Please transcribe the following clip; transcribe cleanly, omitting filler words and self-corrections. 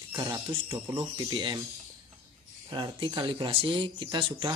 320 ppm. Berarti kalibrasi kita sudah